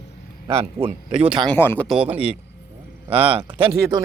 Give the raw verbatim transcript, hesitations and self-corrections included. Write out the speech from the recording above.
นั่นพุ่นแต่อยู่ถังห่อนก็โตมันอีก อ่าแทนที่ตัว